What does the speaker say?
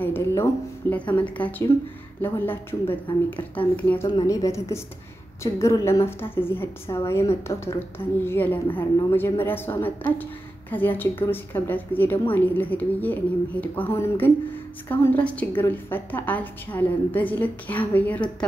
አይደለውም። ለተመልካችም ለሁላችሁም በጣም ይቅርታ። ምክንያቱም እኔ በትዕግስት ችግሩን ለመፍታት እዚህ አዲስ አበባ የመጣሁት ሩታን ይዤ ለመሄድ ነው። መጀመሪያ እሷ መጣች። ከዚያ ችግሩ ሲከብዳት ጊዜ ደግሞ እኔ ልሂድ ብዬ እኔም ሄድኩ። አሁንም ግን እስካሁን ድረስ ችግሩ ሊፈታ አልቻለም። በዚህ ልክ የሩታ